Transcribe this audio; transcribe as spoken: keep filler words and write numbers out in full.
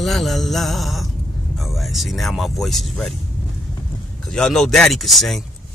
La la la. All right, see, now my voice is ready. 'Cause y'all know Daddy could sing.